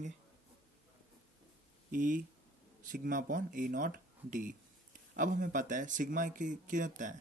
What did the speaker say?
E sigma upon E naught d। अब हमें पता है सिग्मा क्या होता है?